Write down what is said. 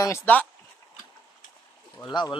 Ang isda. Wala, wala.